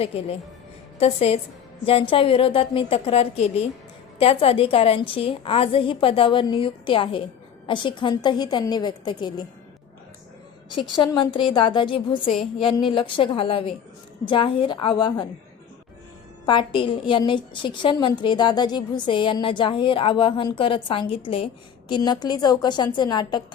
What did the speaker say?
केले. तसेच ज्यांच्या विरोधात मी तक्रार केली त्याच अधिकाऱ्यांची आजही पदावर नियुक्ती आहे, अशी खंतही त्यांनी व्यक्त केली. शिक्षणमंत्री दादाजी भुसे यांनी लक्ष घालावे, जाहीर आवाहन. पाटील यांनी शिक्षणमंत्री दादाजी भुसे यांना जाहीर आवाहन करत सांगितले की, नकली चौकशांचे नाटक.